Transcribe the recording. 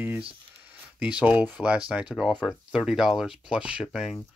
These sold for last night. Took off for $30 plus shipping.